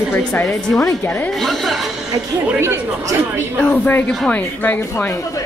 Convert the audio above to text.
Super excited. Do you want to get it? I can't read it. Oh, very good point. Very good point.